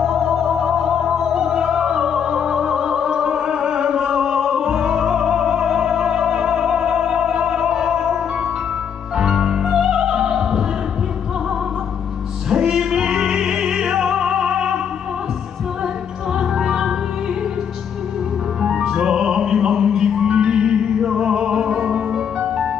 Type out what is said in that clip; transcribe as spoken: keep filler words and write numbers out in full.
Per pietà, Sei mia, aspetta gli amici. Già mi mandi via.